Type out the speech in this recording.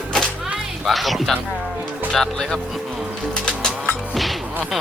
ปลากบจัด จัดเลยครับอื้อหือ